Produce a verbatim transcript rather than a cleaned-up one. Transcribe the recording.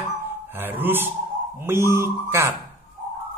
Harus mikat.